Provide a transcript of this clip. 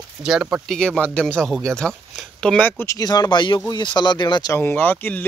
Z पट्टी के माध्यम से हो गया था। तो मैं कुछ किसान भाइयों को ये सलाह देना चाहूँगा कि।